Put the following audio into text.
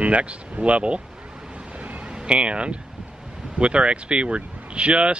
Next level. And with our XP, we're just